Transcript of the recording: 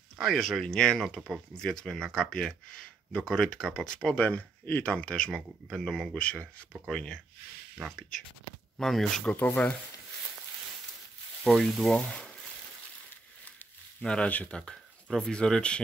A jeżeli nie, no to powiedzmy nakapię do korytka pod spodem i tam też będą mogły się spokojnie napić. Mam już gotowe poidło. Na razie tak prowizorycznie.